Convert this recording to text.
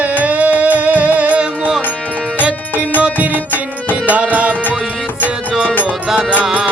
মন, একটি নদীর তিনটি ধারা বইছে জলধারা।